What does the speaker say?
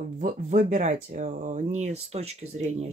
Выбирать не с точки зрения,